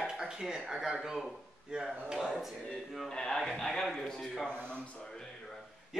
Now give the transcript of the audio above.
I can't. I gotta go. Yeah. What? You know, I gotta go too. Man, I'm sorry. I need to run.